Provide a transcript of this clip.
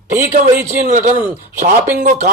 పీక వైచీనులటను షాపింగు.